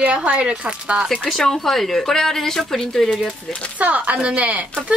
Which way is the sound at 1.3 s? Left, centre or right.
Centre.